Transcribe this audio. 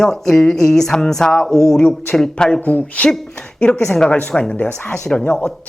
1, 2, 3, 4, 5, 6, 7, 8, 9, 10 이렇게 생각할 수가 있는데요. 사실은요.